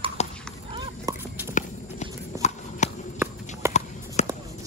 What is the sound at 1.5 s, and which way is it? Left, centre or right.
Walk, left.